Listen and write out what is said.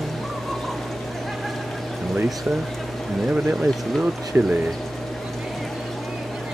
And Lisa, and evidently it's a little chilly.